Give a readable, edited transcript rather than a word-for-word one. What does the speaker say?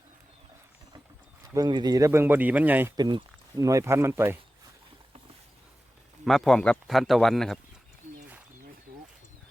เบิ่งดีๆแล้วเบิ่งบ่ดีมันใหญ่เป็นหน่วยพันธุ์มันไป มาพร้อมกับทานตะวันนะครับ